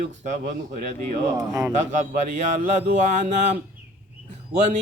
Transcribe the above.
স্থাপন করে দিও। তাকাব্বাল ইয়া আল্লাহ দুআনা।